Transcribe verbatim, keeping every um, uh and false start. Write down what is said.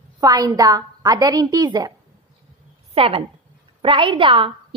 Find the other integer. Seventh, write the